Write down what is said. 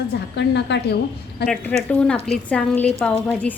झाकण नका ठेवू. रटरटून आपली चांगली पावभाजी.